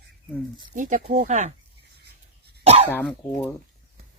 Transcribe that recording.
อืม นี่จะคู่ค่ะ สามคู่